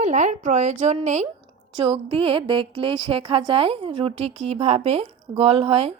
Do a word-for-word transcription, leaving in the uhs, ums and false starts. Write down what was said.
বলার প্রয়োজন নেই, চোখ দিয়ে দেখলেই শেখা যায় রুটি কিভাবে গোল হয়।